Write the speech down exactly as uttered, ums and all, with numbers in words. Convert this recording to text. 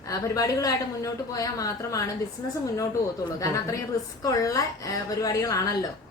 പരിപാടികളായിട്ട് മുന്നോട്ട് പോയാൽ മാത്രമാണ് ബിസിനസ് മുന്നോട്ട് പോകത്തുള്ളൂ. കാരണം അത്രയും റിസ്ക് ഉള്ള ആ, പരിപാടികളാണല്ലോ.